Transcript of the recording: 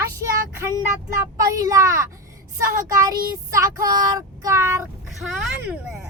आशिया खंडातला पहिला सहकारी साखर कारखाना.